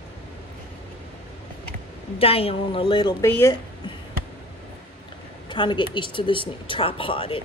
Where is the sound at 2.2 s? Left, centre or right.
Left.